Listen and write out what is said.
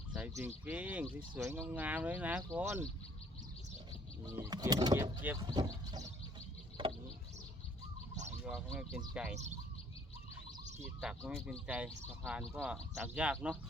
ใส่ปิ้งๆสวยๆงามๆเลยนะคน นี่เก็บเก็บเก็บ นี่ สายยอก็ไม่เป็นใจ ที่ตักก็ไม่เป็นใจสะพานก็ตักยากเนาะ